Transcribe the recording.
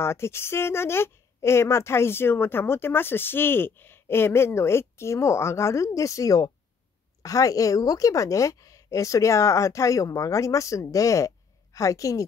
適正なね、体重も保てますし、麺の益気も上がるんですよ。はい、動けばね、そりゃ体温も上がりますんで、はい、筋肉